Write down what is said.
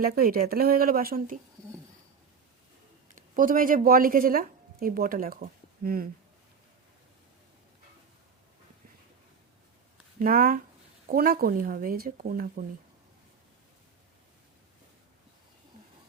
লেখো এটা, তাহলে হয়ে গেল বাসন্তী। প্রথমে যে ব লিখেছিল, এই বটা লেখো। হুম। না, কোনাকোনি হবে, এই যে কোনাকোনি।